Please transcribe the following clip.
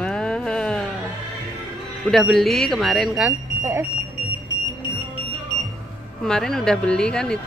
Wah. Udah beli kemarin kan? Kemarin udah beli kan itu.